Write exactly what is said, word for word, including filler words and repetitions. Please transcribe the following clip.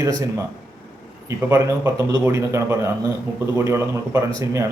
ചെയ്ത സിനിമ ഇപ്പോൾ പറഞ്ഞു പത്തൊമ്പത് കോടി എന്നൊക്കെയാണ് പറഞ്ഞത്. അന്ന് മുപ്പത് കോടിയോളം നമുക്ക് പറഞ്ഞ സിനിമയാണ്.